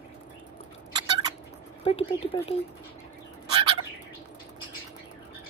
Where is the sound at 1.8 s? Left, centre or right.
Left.